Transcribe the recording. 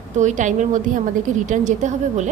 তো ওই টাইমের মধ্যেই আমাদেরকে রিটার্ন যেতে হবে বলে।